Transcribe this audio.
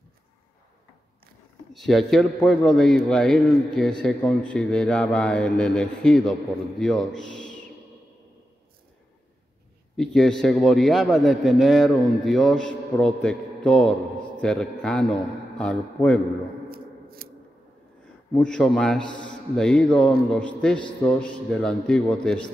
Si aquel pueblo de Israel que se consideraba el elegido por Dios y que se gloriaba de tener un Dios protector cercano al pueblo, mucho más leído en los textos del Antiguo Testamento.